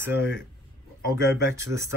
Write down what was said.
So I'll go back to the start.